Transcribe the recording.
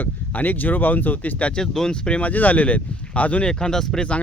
आणि एक 05234, त्याचेच दोन स्प्रे माझे झालेले आहेत. अजून एखादा स्प्रे चांगला.